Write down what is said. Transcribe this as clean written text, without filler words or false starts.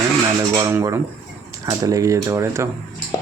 নাহলে গরম গরম হাতে লেগে যেতে পারে তো।